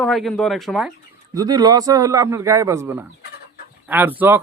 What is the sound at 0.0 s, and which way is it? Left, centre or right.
Speech, centre.